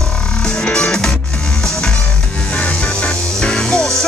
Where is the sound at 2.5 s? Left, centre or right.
Left.